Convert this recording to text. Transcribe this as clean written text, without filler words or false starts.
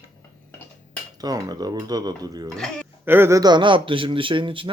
Tamam Eda, burada da duruyorum. Evet Eda, ne yaptın şimdi şeyin içine?